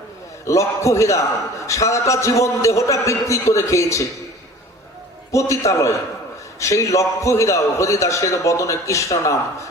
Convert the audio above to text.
লক্ষ্য হীরা সারাটা জীবন দেহটা বিক্রি করে খেয়েছে পতিতালয়, সেই লক্ষ্য হীরাও হরিদাসের বদনে কৃষ্ণ নাম।